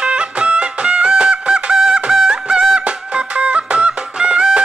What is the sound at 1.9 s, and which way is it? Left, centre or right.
Fowl, centre.